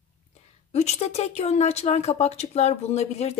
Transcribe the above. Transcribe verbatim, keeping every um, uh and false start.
Üçte tek yönlü açılan kapakçıklar bulunabilir.